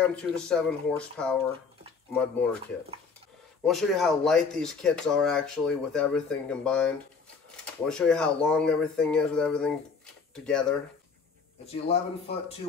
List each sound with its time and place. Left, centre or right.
0.1 s speech: centre
3.6 s speech: centre
11.6 s speech: centre